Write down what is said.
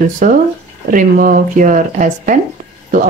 Do so, remove your S Pen to.